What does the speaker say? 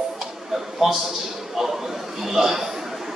A positive outlook in life.